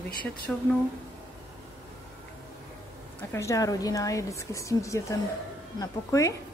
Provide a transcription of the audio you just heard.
Vyšetřovnu. A každá rodina je vždycky s tím dítětem na pokoji.